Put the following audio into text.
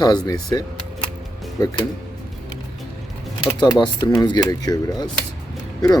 Haznesi. Bakın. Hatta bastırmanız gerekiyor biraz. Görüyor